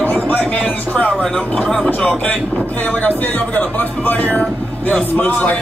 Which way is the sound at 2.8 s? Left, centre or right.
Left.